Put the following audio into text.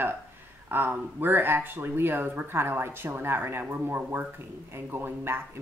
Up. We're actually, Leos, we're kind of like chilling out right now. We're more working and going back.